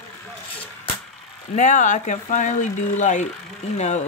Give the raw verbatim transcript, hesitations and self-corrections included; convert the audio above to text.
Now I can finally do, like, you know,